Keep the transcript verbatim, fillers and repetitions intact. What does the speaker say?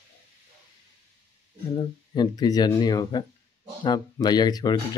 चलो happy journey होगा। आप भैया के छोड़ के।